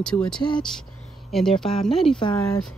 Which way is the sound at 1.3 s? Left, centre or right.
Centre.